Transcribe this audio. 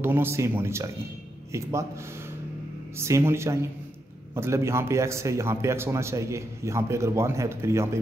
दोनों सेम होनी चाहिए। एक बात सेम होनी चाहिए, मतलब यहाँ पे x है, यहाँ पे x होना चाहिए, यहाँ पे अगर 1 है तो फिर यहाँ पे।